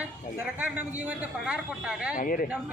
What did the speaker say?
ಸರ್ಕಾರ ನಮ್ಗೆ ಇವತ್ತು ಪಗಾರ ಕೊಟ್ಟಾಗ ನಮ್ಮ.